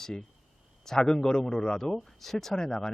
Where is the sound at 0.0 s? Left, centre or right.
Centre.